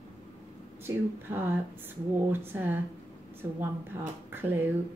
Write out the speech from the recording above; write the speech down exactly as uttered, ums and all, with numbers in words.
Two parts water to one part glue.